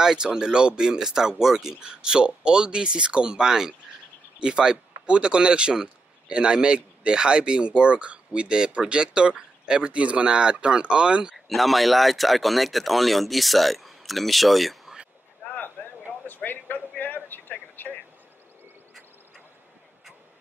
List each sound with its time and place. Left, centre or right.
0.0 s speech: centre
11.4 s speech: centre
15.8 s a sound: left